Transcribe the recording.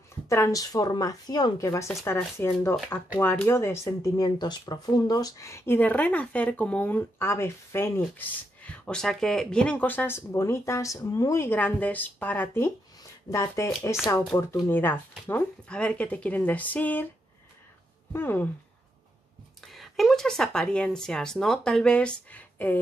transformación que vas a estar haciendo, Acuario, de sentimientos profundos y de renacer como un ave fénix. O sea que vienen cosas bonitas, muy grandes para ti. Date esa oportunidad, ¿no? A ver qué te quieren decir. Hay muchas apariencias, ¿no? Tal vez